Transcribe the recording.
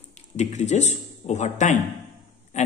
decreases over time. And